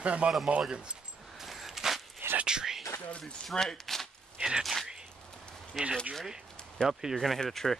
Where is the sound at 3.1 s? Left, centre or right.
Left.